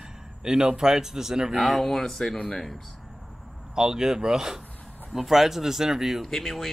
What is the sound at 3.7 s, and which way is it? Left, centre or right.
Speech, centre.